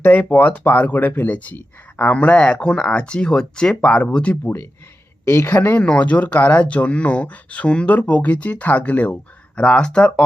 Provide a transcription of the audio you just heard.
পথ পার করে ফেলেছি। আমরা এখন আছি হচ্ছে পার্বতীপুরে। এখানে নজর কাড়ার জন্য সুন্দর প্রকৃতি থাকলেও রাস্তার।